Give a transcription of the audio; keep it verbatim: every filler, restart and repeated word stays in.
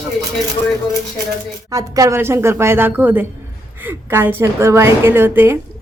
शेणपोळे करून शेणाचे. हातकार मला शंकरपाळे दाखवू दे. काल शंकरपाळे केले होते.